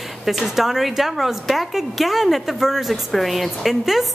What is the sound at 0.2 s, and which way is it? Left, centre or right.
A woman's voice, centre.